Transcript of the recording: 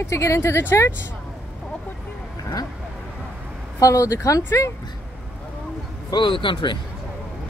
To get into the church? Huh? Follow the country? Follow the country.